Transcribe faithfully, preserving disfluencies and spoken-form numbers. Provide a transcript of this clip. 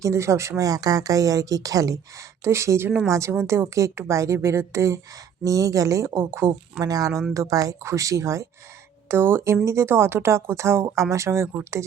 কিন্তু সবসময় একা একাই আর কি খেলে। তো সেই জন্য মাঝে মধ্যে ওকে একটু বাইরে বেরোতে নিয়ে গেলে ও খুব মানে আনন্দ পায়, খুশি হয়। তো এমনিতে তো অতটা কোথাও আমার সঙ্গে ঘুরতে।